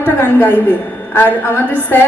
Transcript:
একটা গান গাইবে। আর আমাদের স্যার।